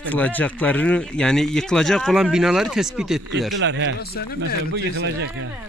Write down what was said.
Yıkılacaklarını, yani yıkılacak olan binaları tespit ettiler. Ettiler he. Mesela bu yıkılacak he.